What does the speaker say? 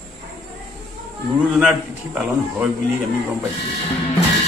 গুৰুজনাৰ তিথি পালন হয় বুলি আমি গম পাইছোঁ।